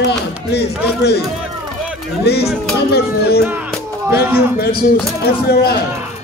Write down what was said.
Please get ready. List number 4, Belgium versus Austria.